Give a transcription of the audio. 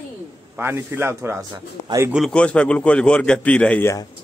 पानी पिलाओ थोड़ा सा। आई ग्लूकोज पर ग्लूकोज घोर के पी रही है।